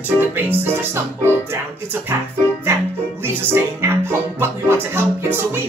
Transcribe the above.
To the bases or stumble down. It's a path that leaves a stain at home, but we want to help you, so we